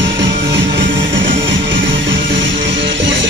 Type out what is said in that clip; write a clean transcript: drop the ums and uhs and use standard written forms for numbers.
(no speech)